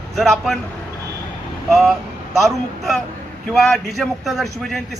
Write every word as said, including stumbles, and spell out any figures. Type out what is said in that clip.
जर आपण अ, दारूमुक्त किंवा डीजेमुक्त जर शिवजयंती.